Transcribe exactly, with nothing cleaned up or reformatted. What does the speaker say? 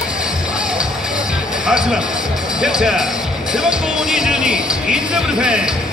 はちばんキャッチャー背番号にじゅうにインザブルペン。